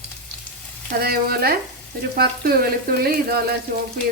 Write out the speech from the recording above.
അതേപോലെ ഒരു 10 വെളുത്തുള്ളി ഇതുപോലെ ചോപ്പ്.